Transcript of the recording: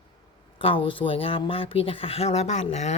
เก่าสวยงามมากพี่นะคะ500 บาทนะ